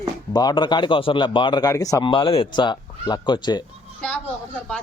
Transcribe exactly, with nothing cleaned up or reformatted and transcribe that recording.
Border కాడికి అవసరం లే, బార్డర్ కాడికి సంబాలే తెచ్చా లక్కొచ్చే. షాపు ఒకటిసారి బాగా.